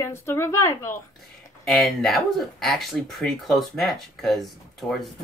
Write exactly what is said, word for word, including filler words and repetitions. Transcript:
Against the Revival. And that was a actually pretty close match, because towards